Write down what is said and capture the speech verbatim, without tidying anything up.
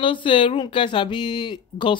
Know say Ronke sabi gossip.